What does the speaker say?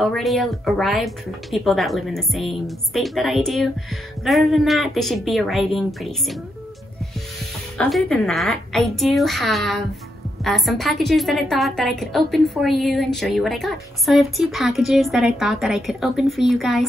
already arrived for people that live in the same state that I do. But other than that, they should be arriving pretty soon. Other than that, I do have some packages that I thought that I could open for you and show you what I got. So I have two packages that I thought that I could open for you guys.